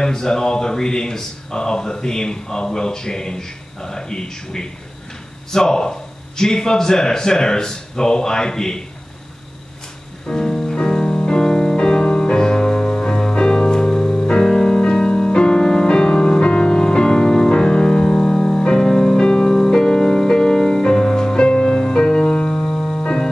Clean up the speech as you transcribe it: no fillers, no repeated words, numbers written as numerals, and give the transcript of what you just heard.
Hymns and all the readings of the theme will change each week. So, chief of sinners though I be.